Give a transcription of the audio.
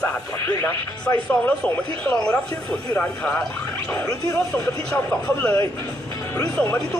สะอาดก่อนด้วยนะ ใส่ซองแล้วส่งมาที่กล่องรับชิ้นส่วนที่ร้านค้า หรือที่รถส่งกะทิชาวเกาะเขาเลย หรือส่งมาที่ตู้